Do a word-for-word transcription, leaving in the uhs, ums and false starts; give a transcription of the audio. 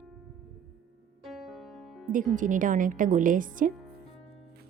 দেখুন, চিনিটা অনেকটা গলে এসছে।